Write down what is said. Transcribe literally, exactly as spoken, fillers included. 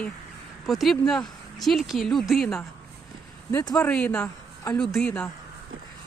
Потрібна тільки людина, не тварина, а людина.